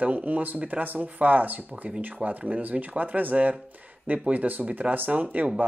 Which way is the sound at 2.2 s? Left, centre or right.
Right.